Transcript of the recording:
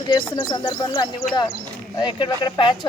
చేస్తున్న సందర్భంలో అన్ని కూడా ఎక్కడెక్కడ ప్యాచ్.